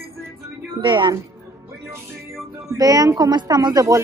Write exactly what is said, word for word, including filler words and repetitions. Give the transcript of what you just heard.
Vean. Vean cómo estamos de